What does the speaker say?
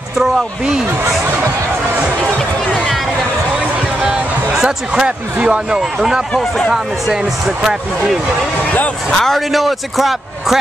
Throw out beads. Such a crappy view, I know. Do not post a comment saying this is a crappy view. I already know it's a crappy.